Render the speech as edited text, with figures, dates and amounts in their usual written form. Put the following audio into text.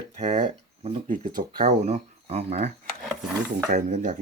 แท้มันต้องกรีดกระจกเข้าเนาะเอามาผมก็สงสัยเหมือนกันอยาก